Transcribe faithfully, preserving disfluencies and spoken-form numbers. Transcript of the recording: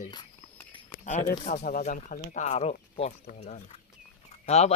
আমাদের কাঁচা বাদাম খালে তা আরো কষ্ট হলো। হ্যাঁ।